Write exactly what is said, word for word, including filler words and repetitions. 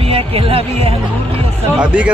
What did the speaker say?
भी है, केला भी है, अंगूर भी है, सभी। दिख।